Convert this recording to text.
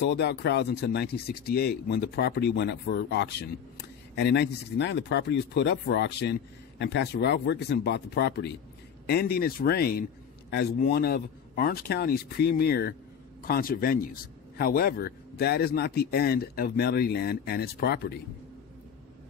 Sold out crowds until 1968, when the property went up for auction. And in 1969, the property was put up for auction, and Pastor Ralph Wilkerson bought the property, ending its reign as one of Orange County's premier concert venues. However, that is not the end of Melodyland and its property.